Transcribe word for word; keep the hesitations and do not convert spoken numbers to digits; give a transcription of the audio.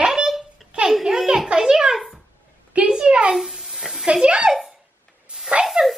Ready? Okay, here we go. Close your eyes. Close your eyes. Close your eyes. Close them.